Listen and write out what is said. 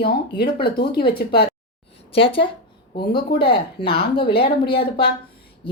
இடுப்பில் தூக்கி வச்சுப்பார். சேச்சே, உங்கள் கூட நாங்கள் விளையாட முடியாதுப்பா.